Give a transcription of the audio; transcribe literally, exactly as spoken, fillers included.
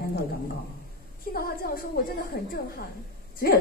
聽佢咁講。聽到他這樣說，我真的很震撼。主耶。